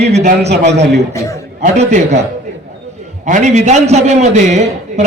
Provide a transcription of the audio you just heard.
विधानसभा झाली होती, आठवते का? आणि विधानसभेमध्ये.